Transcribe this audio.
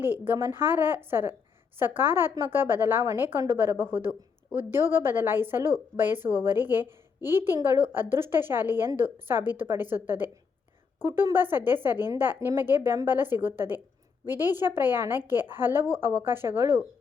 ಗಮನಾರ್ಹ ಸಕಾರಾತ್ಮಕ ಬದಲಾವಣೆ ಕಂಡುಬರಬಹುದು. ಉದ್ಯೋಗ ಬದಲಾಯಿಸಲು ಬಯಸುವವರಿಗೆ ಈ ತಿಂಗಳು ಅದೃಷ್ಟಶಾಲಿ ಎಂದು ಸಾಬೀತುಪಡಿಸುತ್ತದೆ. ಕುಟುಂಬ ಸದಸ್ಯರಿಂದ ನಿಮಗೆ ಬೆಂಬಲ ಸಿಗುತ್ತದೆ. ವಿದೇಶ ಪ್ರಯಾಣಕ್ಕೆ ಹಲವು ಅವಕಾಶಗಳು.